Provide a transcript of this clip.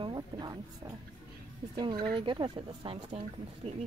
Working on, so he's doing really good with it this time, staying completely